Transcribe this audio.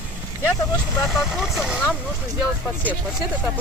Для того, чтобы оттолкнуться, нам нужно сделать подсед. Подсед — это